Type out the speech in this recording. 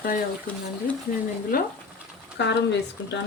Fry అవుతుందండి. నేను ఇందులో కారం వేసుకుంటాను.